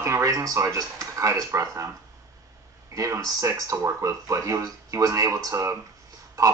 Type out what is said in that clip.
Raising, so I just Cocytus Breath him. I gave him 6 to work with, but he wasn't able to pop.